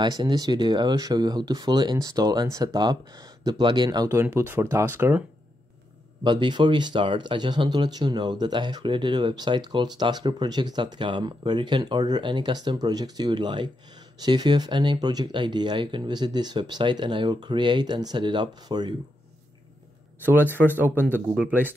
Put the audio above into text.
Guys, in this video I will show you how to fully install and set up the plugin AutoInput for Tasker. But before we start, I just want to let you know that I have created a website called taskerprojects.com where you can order any custom projects you would like. So if you have any project idea, you can visit this website and I will create and set it up for you. So let's first open the Google Play Store.